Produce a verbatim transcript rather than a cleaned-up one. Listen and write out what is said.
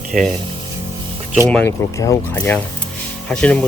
이렇게 그쪽만 그렇게 하고 가냐 하시는 분.